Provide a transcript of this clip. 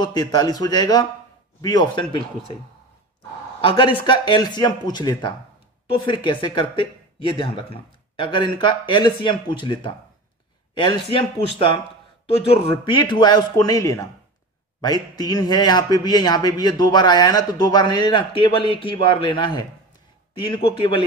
243 हो जाएगा। B option बिल्कुल सही। अगर इसका एलसीएम पूछ लेता तो फिर कैसे करते, ये ध्यान रखना। अगर इनका एलसीएम पूछ लेता, एलसीएम पूछता तो जो रिपीट हुआ है उसको नहीं लेना। भाई 3 है, यहां पे भी है, यहां पे भी है, दो बार आया है ना, तो दो बार नहीं लेना, केवल एक ही बार लेना है। 3 को केवल।